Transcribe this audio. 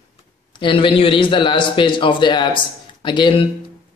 And when you reach the last page of the apps, again